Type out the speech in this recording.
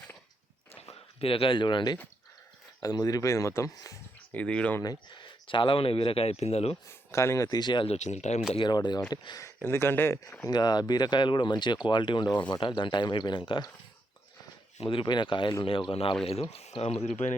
బీరకాయలు చూడండి, అది ముదిరిపోయింది మొత్తం. ఇది కూడా ఉన్నాయి, చాలా ఉన్నాయి బీరకాయ పిందెలు. కానీ ఇంకా తీసేయాల్సి వచ్చింది, టైం దగ్గర పడ్డది కాబట్టి. ఎందుకంటే ఇంకా బీరకాయలు కూడా మంచిగా క్వాలిటీ ఉండవు అనమాట. దాని టైం అయిపోయినాక. ముదిరిపోయిన కాయలు ఉన్నాయి ఒక 4-5. ఆ ముదిరిపోయిన.